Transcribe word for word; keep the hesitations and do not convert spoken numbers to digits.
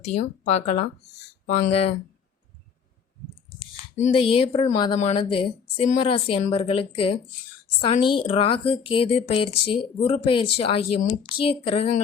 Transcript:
பற்றியும் பார்க்கலாம் வாங்க. இந்த ஏப்ரல் மாதமானது சிம்மராசி அன்பர்களுக்கு சனி, ராகு, கேது பெயர்ச்சி, குரு பெயர்ச்சி ஆகிய முக்கிய கிரகங்கள்.